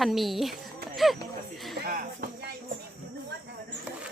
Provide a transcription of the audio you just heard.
ทันมี ประสิทธิภาพ